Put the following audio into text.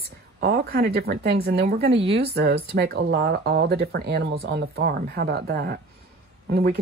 All kind of different things. And then we're going to use those to make a lot of all the different animals on the farm. How about that? And we can